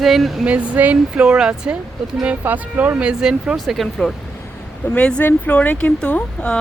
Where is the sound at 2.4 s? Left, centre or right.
Right.